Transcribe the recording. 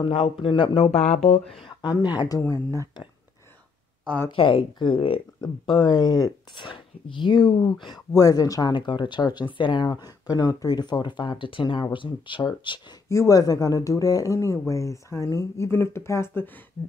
I'm not opening up no Bible. I'm not doing nothing. Okay, good. But you wasn't trying to go to church and sit down for no 3 to 4 to 5 to 10 hours in church. You wasn't going to do that anyways, honey. Even if the pastor